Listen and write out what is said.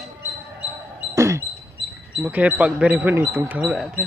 Bo khe park berai pho ni tongtho ba the.